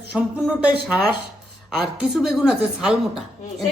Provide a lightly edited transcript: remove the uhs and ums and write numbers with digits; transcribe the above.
সম্পূর্ণটাই শ্বাস, আর কিছু বেগুন আছে ছাল মোটা।